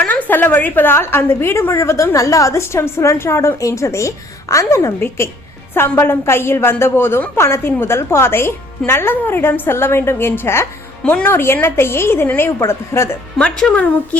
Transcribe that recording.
பணம் செலவழிப்பதால் அந்த வீடு முழுவதும் நல்ல அதிர்ஷ்டம் சுழன்றாடும் என்றதே அந்த நம்பிக்கை. சம்பளம் கையில் வந்தபோதும் பணத்தின் முதல் பாதை நல்லதோரிடம் செல்ல வேண்டும் என்ற முன்னோர் எண்ணத்தையே இது நினைவுபடுத்துகிறது. மற்றும் ஒரு முக்கிய